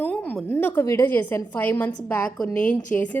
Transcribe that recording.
ముందు ఒక వీడియో చేశాను 5 మంత్స్ బ్యాక్. నేను చేసిన.